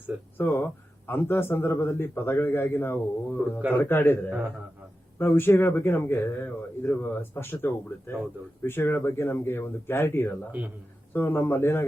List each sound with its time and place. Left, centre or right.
0.3 s speech: left
5.2 s speech: left